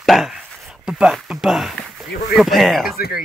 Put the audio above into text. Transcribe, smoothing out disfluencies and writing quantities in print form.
Ba, ba, ba, ba, ba. Prepare.